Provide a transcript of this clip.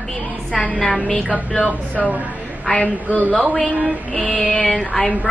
Bilisan na makeup look. So, I am glowing and I'm